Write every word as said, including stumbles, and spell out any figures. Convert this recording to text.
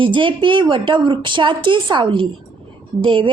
B J P वटवृक्षाची सावली. देवे.